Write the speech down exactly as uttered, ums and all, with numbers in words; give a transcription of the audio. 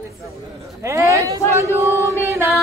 E quando.